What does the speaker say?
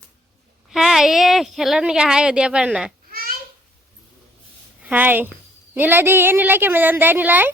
হ্যাঁ, এ খেলার নিকে হাইও দিয়া পারে না। হাই নিলাই দি, এ নিলাই কেমন জান দেয় নিলাই।